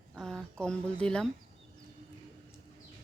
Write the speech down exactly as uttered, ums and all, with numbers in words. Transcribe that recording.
আর কম্বল দিলাম।